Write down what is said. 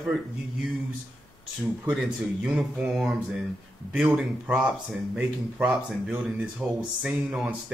Effort you use to put into uniforms and building props and making props and building this whole scene on stage.